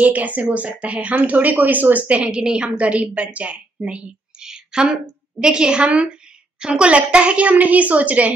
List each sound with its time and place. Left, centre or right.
0.0 s a woman's voice: right